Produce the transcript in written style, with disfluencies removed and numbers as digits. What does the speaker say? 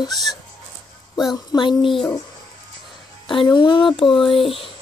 Well, my Neil. I don't want a boy.